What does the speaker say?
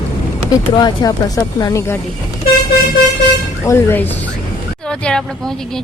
મિત્રો, આ છે આપણા સપનાની ગાડી, ઓલવેઝ. તો અત્યારે આપણે પહોંચી ગયા.